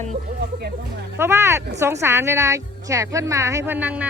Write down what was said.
เพราะว่าสงสารเวลาแขกเพื่อนมาให้เพื่อนนั่งหน้า